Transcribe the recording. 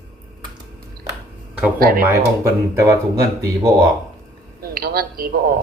เขาความหมายของเพิ่นแต่ว่าถุงเงินตีบ่ออก อืมเขาเงินตีบ่ออก